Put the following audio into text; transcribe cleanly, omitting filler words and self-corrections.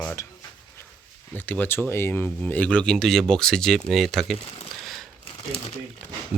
আর দেখতে পাচ্ছ এগুলো কিন্তু যে বক্সের যে থাকে।